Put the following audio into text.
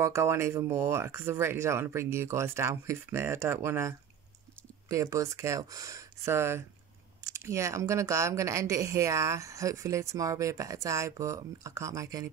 I go on even more, because I really don't want to bring you guys down with me. I don't want to be a buzzkill. So yeah, I'm going to go. I'm going to end it here. Hopefully tomorrow will be a better day, but I can't make any